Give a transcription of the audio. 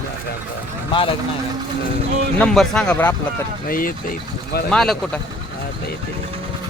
मालक नाही का? नंबर सांगा बरं आपला तरी. नाही येत. मालक कुठं आहे? आता येते.